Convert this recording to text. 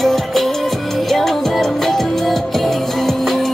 Yeah, I better make it look easy.